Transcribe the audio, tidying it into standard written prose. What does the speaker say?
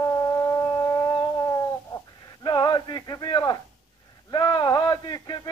لا هذه كبيرة، لا هذه كبيرة.